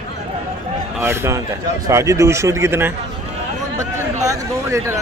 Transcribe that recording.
8 दांत है। साजी दूध शुद्ध कितना है? 2 लीटर।